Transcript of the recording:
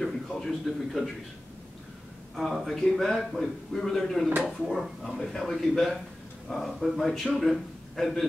Different cultures, different countries. I came back, we were there during the Gulf War. My family came back, but my children had been